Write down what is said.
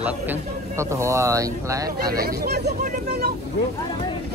លឹកចឹងទៅទៅរកផ្លែឥឡូវនេះ។